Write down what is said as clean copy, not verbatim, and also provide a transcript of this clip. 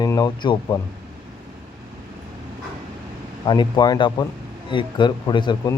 9 54 आणि पॉईंट आपण एक घर पुढे सरकून.